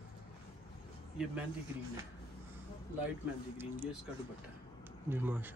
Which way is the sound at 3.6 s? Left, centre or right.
Centre.